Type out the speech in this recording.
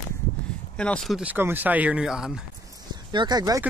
En als het goed is komen zij hier nu aan. Ja, maar kijk, wij kunnen.